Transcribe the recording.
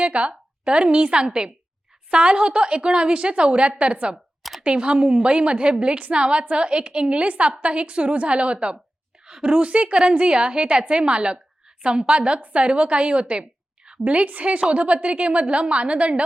का? तर मी सांगते. साल होतं 1974चं. तेव्हा मुंबईमध्ये ब्लिट्स नावाचं एक इंग्लिश साप्ताहिक सुरू झालं होतं. रुसी करंजिया हे त्याचे मालक, संपादक सर्व काही होते. ब्लिट्स हे शोधपत्रिकेमधलं मानदंड.